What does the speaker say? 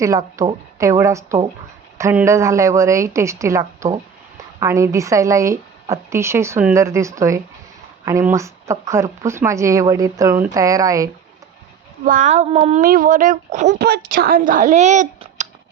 लागतो तेवढाच तो थंड झाल्यावरही टेस्टी लागतो आणि दिसायलाही अतिशय सुंदर दिसतोय आणि मस्त खरपूस माझे हे वडे तळून तयार आहेत. वाव मम्मी, वडे खूपच छान झालेत.